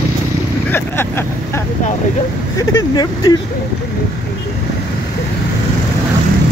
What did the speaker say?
Neptune.